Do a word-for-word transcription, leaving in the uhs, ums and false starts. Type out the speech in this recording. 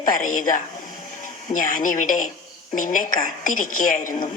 പറയുക, ഞാനിവിടെ നിന്നെ കാത്തിരിക്കുകയായിരുന്നു.